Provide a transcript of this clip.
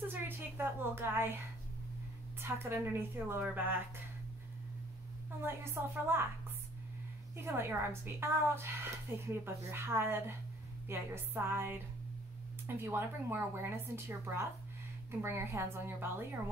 This is where you take that little guy, tuck it underneath your lower back, and let yourself relax. You can let your arms be out, they can be above your head, be at your side. If you want to bring more awareness into your breath, you can bring your hands on your belly or